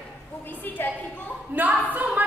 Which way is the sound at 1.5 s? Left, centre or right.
Right.